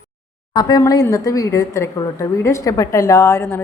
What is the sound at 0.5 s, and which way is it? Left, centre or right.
Speech, centre.